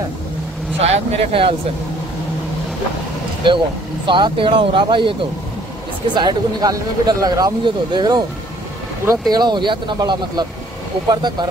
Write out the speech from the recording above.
शायद मेरे ख्याल से। देखो सारा टेढ़ा हो रहा भाई ये तो, इसके साइड को निकालने में भी डर लग रहा मुझे तो। देख रहे हो पूरा टेढ़ा हो गया इतना बड़ा, मतलब ऊपर तक भर।